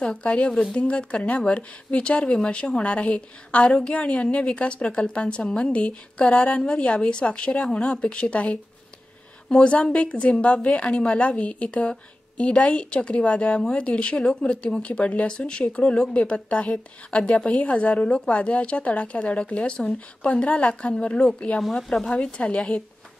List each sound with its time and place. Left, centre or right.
0.1 s speech: left
21.7 s speech: centre